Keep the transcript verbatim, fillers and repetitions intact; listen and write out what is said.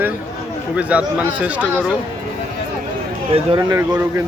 খুবই জাতমান শ্রেষ্ঠ গরু। এই ধরনের গরু কিন্তু।